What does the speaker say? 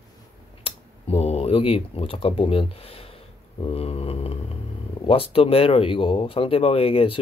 뭐 여기 뭐 잠깐 보면 What's the matter 이거 상대방에게.